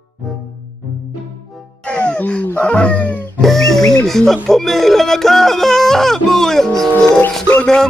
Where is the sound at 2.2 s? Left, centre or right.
Left.